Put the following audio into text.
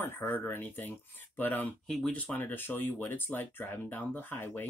Weren't hurt or anything, but we just wanted to show you what it's like driving down the highway.